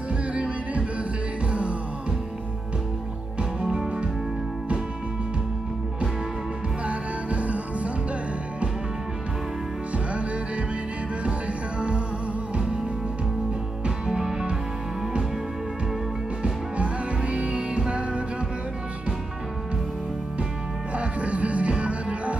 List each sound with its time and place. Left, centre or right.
0.3 s music: right
3.6 s music: centre
6.9 s music: right
14.0 s music: centre
16.7 s music: right
20.9 s music: right